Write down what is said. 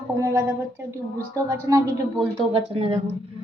কোমর ব্যথা করছে, কিছু বুঝতেও পারছে না, কিছু বলতেও পারছে না। দেখো।